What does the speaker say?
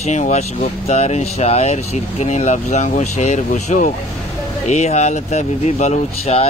وش گپتاریں شاعر، شیرکنیں لبزاں گوں شعر گوشوک، اے حالت ءَ بہ بی بلوچ شاعر۔